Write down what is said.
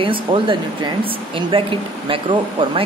Contains all the nutrients in bracket macro or micro.